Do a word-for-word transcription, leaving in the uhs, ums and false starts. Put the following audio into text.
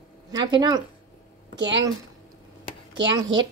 นะพี่น้อง แกง แกงเห็ด